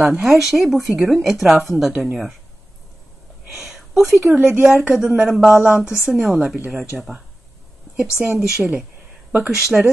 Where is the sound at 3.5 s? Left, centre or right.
Centre.